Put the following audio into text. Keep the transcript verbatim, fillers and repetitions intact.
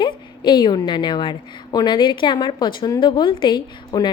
এই ওড়না নেওয়ার। ওনাদেরকে আমার পছন্দ বলতেই ওনারা।